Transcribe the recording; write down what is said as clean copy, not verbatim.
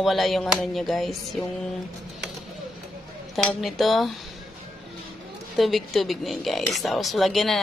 Wala yung ano niya guys, yung tawag nito, tubig-tubig na yun guys. Tapos lagyan na.